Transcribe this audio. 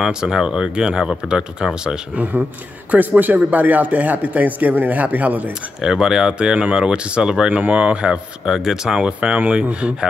And have a productive conversation. Mm-hmm. Chris, wish everybody out there happy Thanksgiving and a happy holidays. Everybody out there, no matter what you're celebrating tomorrow, have a good time with family, have